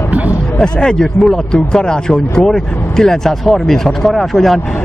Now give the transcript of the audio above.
Ezt együtt mulattunk karácsonykor, 936 karácsonyán.